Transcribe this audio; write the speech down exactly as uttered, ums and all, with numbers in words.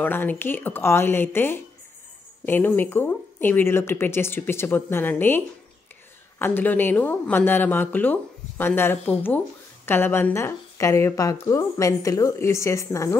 అవడానికి ఒక ఆయిల్ అయితే నేను మీకు ఈ వీడియోలో ప్రిపేర్ చేసి చూపించబోతున్నానండి. అందులో నేను మందారం ఆకులు, మందార పువ్వు, కలబంద, కరివేపాకు, మెంతులు యూస్ చేస్తున్నాను.